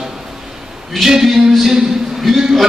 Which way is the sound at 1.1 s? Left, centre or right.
Centre.